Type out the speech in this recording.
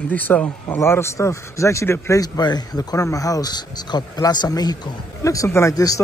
They sell a lot of stuff. There's actually a place by the corner of my house. It's called Plaza Mexico. It looks something like this though.